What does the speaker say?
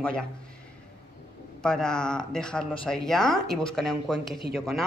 Ya para dejarlos ahí ya y buscaré un cuenquecillo con